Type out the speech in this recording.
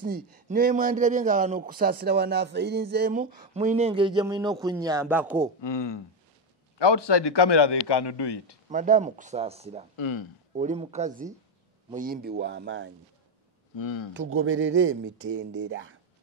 Nemwandirabye nga wano Okusaasira wanaafe irinzeemu, mulina engeri gye mulina okunyambako. Outside the camera they can do it. Madamu Kusaasira, oli mukazi muyimbi w'amaanyi. Tugoberere emitendera.